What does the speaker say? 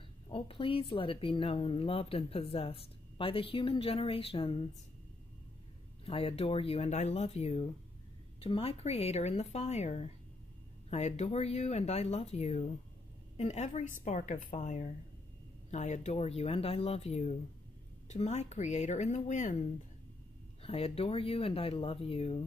Oh, please let it be known, loved and possessed by the human generations. I adore you and I love you, to my Creator in the fire. I adore you and I love you, in every spark of fire. I adore you and I love you, to my Creator in the wind. I adore you and I love you.